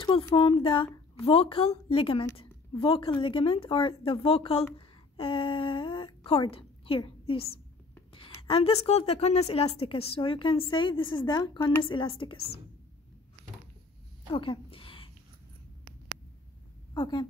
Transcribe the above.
Will form the vocal ligament or the vocal cord here, this. And this called the conus elasticus. So you can say this is the conus elasticus. Okay.